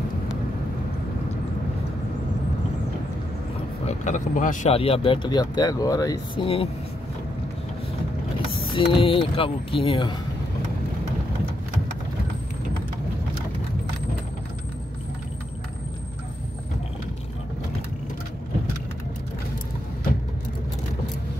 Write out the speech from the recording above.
O cara com a borracharia aberta ali até agora, aí sim, hein? Aí sim, cabuquinho.